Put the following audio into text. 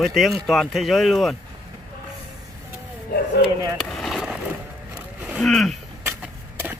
Nổi tiếng toàn thế giới luôn. CNN.